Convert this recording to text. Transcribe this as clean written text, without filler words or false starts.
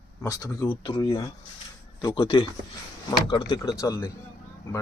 मस्तपैकी उतरूया. तो का ते माकड तिकडं चाललंय.